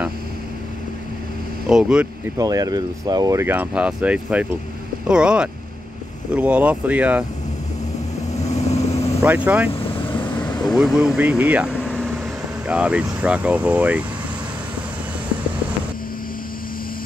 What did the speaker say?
All good. He probably had a bit of a slow order going past these people. All right. A little while off for the freight train, but we will be here. Garbage truck ahoy.